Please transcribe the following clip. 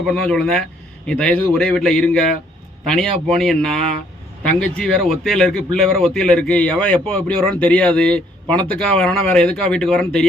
பிறந்தவன் சொல்லுந்தேன், நீ தயவுசெய்து ஒரே வீட்டில் இருங்க. தனியாக போனீங்கன்னா தங்கச்சி வேற ஒத்தையில் இருக்குது, பிள்ளை வேற ஒத்தையில் இருக்குது. எவன் எப்போ எப்படி வருவான்னு தெரியாது. பணத்துக்காக வரானா வேறு எதுக்காக வீட்டுக்கு வரான்னு தெரியாது.